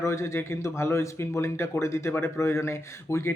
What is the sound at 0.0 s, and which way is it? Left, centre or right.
Speech, left.